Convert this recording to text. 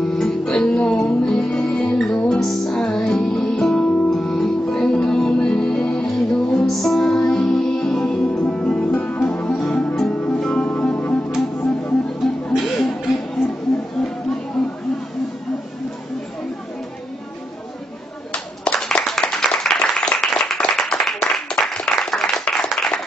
Quel nome lo sai, quel nome lo sai.